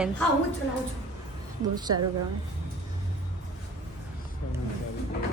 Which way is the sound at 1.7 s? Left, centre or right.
Centre.